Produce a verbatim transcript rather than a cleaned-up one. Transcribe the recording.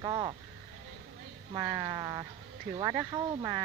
ก็ มาถือว่าได้เข้ามา